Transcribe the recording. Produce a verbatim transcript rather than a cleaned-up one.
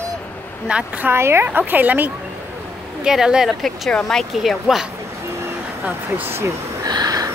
Not higher? Okay, let me get a little picture of Mikey here. Wow. I'll push you.